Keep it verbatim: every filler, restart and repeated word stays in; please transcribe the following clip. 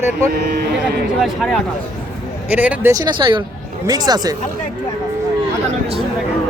এরপর এটা কিনছি ভাই সাড়ে আঠাশ। এটা এটা দেশি না সাইওয়াল মিক্স আছে? হালকা একটু। আটান্ন। দেখেন।